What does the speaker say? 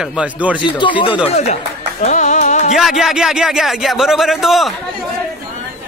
બસ દોડ, સીધો સીધો દોડ. ગયા ગયા ગયા ગયા ગયા ગયા, બરોબર હતો.